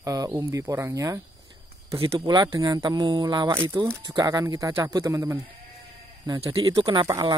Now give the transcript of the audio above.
umbi porangnya. Begitu pula dengan temulawak itu juga akan kita cabut teman-teman. Nah, jadi itu kenapa